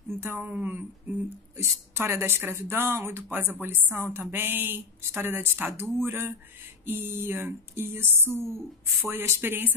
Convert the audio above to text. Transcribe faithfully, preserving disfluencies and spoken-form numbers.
Então, história da escravidão e do pós-abolição também, história da ditadura, e, e isso foi a experiência.